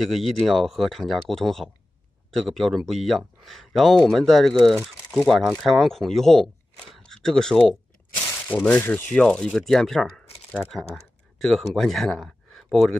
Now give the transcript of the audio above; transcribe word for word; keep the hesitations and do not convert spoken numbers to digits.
这个一定要和厂家沟通好，这个标准不一样。然后我们在这个主管上开完孔以后，这个时候我们是需要一个垫片儿，大家看啊，这个很关键的啊，包括这个。